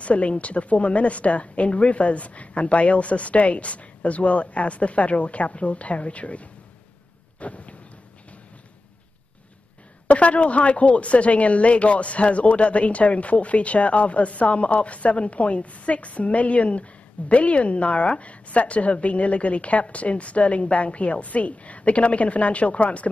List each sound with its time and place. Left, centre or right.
0.0 s speech: left
7.3 s a sound: left
10.0 s speech: left